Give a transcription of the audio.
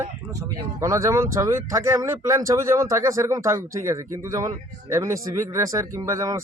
কোনো যেমন ছবি থাকে, এমনি প্লেন ছবি যেমন থাকে সেরকম থাকুক, ঠিক আছে, কিন্তু যেমন এমনি সিভিক ড্রেসের কিংবা যেমন।